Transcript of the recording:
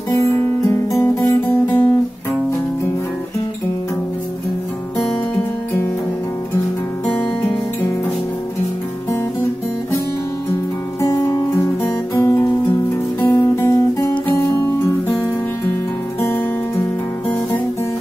(no speech)